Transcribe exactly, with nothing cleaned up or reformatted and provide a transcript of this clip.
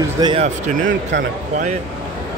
Tuesday afternoon, kind of quiet.